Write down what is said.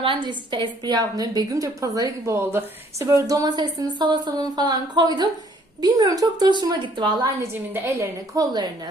Ben de işte espri yaptım. Begümce pazarı gibi oldu. İşte böyle domatesimi, salatalığımı falan koydum. Bilmiyorum, çok da hoşuma gitti vallahi, anneciğimin de ellerine, kollarına,